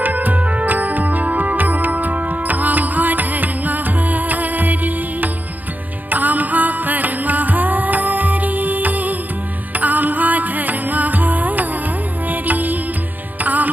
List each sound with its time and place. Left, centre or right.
0.0 s music: right